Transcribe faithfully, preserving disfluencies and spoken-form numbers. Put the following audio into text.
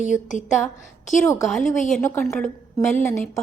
ಎಳೆಯುತ್ತಿದ್ದ ಕಿರುಗಾಲುವೆಯನ್ನು ಕಂಡಳು. ಮೆಲ್ಲನೆ.